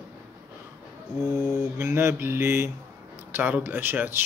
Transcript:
وقلنا باللي تعرض لأشعة.